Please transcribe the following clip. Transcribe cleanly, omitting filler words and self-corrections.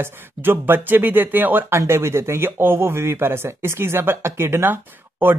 जो बच्चे भी देते हैं और अंडे भी देते हैं, ये ओवो विविपेरस है। इसकी एग्जांपल अकिडना और